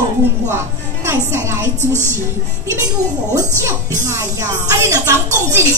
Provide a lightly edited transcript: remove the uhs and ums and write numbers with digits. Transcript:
文化，大使来主持，你欲如何接待呀？啊，你若昨讲进。